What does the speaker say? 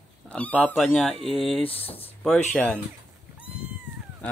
Ang papa niya is Persian.